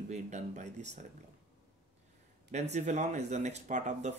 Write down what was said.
Be done by the cerebellum. Diencephalon is the next part of the